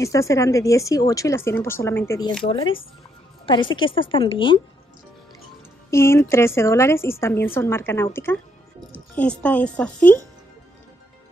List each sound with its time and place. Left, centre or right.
0.0 s a woman's voice: centre
5.9 s a woman's voice: centre